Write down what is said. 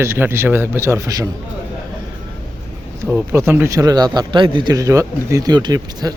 শেষ ঘাট হিসাবে থাকবে চরফ্যাশন। তো প্রথম ট্রিপ ছাড়বে রাত 8টায়, দ্বিতীয় ট্রিপ।